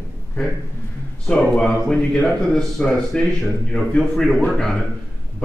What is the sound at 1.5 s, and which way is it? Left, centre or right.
A man's voice, centre.